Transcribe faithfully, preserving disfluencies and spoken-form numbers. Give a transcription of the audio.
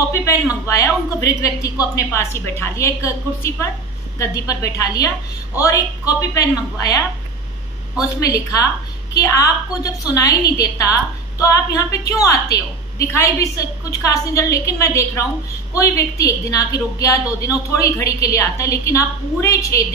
Copy pen मंगवाया, उनको वृद्ध व्यक्ति को अपने पास ही बैठा लिया, एक कुर्सी पर, गद्दी पर बैठा लिया और एक कॉपी पेन मंगवाया। उसमें लिखा कि आपको जब सुनाई नहीं देता तो आप यहाँ पे क्यों आते हो, दिखाई भी कुछ खास नहीं दे, लेकिन मैं देख रहा हूँ कोई व्यक्ति एक दिन आके रुक गया, दो दिन और थोड़ी घड़ी के लिए आता है, लेकिन आप पूरे छह।